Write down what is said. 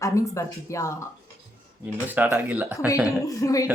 Earnings ಬರ್ತಿದ್ಯಾ? ಇನ್ನೂ start ಆಗಿಲ್ಲ. Waiting.